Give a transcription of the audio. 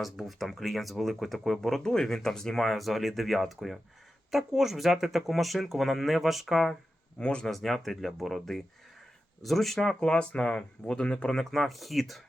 Нас був там клієнт з великою такою бородою, він там знімає взагалі дев'яткою. Також взяти таку машинку, вона не важка, можна зняти для бороди. Зручна, класна, водонепроникна, хід.